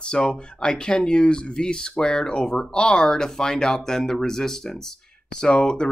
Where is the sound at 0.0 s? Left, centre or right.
Left.